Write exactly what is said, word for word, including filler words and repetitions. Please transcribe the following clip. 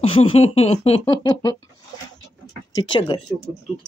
Ты че говоришь? Все, хоть тут.